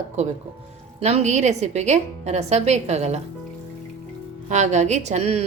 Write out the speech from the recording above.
ಹಾಕ್ಕೋಬೇಕು. ನಮ್ಗೆ ಈ ರೆಸಿಪಿಗೆ ರಸ ಬೇಕಾಗಲ್ಲ, ಹಾಗಾಗಿ ಚೆನ್ನಾಗಿ.